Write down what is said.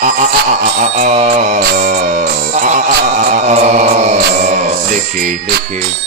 Vicky, Vicky.